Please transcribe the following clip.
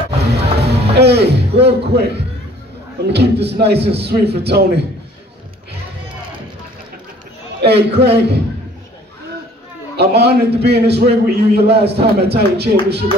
Hey, real quick. Let me keep this nice and sweet for Tony. Hey, Craig, I'm honored to be in this ring with you your last time at Titan Championship.